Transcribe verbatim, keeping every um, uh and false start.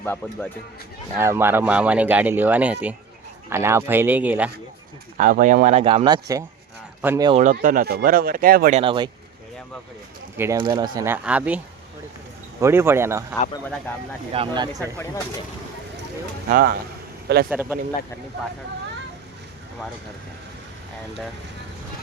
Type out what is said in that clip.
બાપોદ બાજુ. આ મારા મામાની ગાડી લેવાની હતી અને આ ભાઈ લઈ ગયેલા. આ ભાઈ અમારા ગામના જ છે, પણ મેં ઓળખતો નહોતો. બરોબર, કયા પડ્યાના ભાઈ? ખેડિયાંબેનો છે ને આ બી હોડી ફળિયાનો. આપણે બધા ગામના છે. ગામના જ છે. ફળિયાનો જ છે. હા, પેલા સરપંચ એમના ઘરની પાછળ અમારું ઘર છે. એન્ડ.